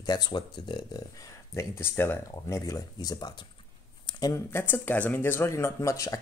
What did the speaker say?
That's what the Interstellar or Nebula is about. And that's it, guys. I mean, there's really not much I